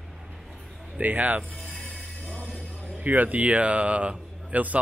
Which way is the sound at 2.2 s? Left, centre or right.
Left.